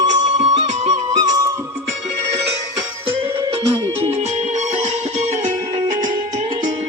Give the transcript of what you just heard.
Maluku.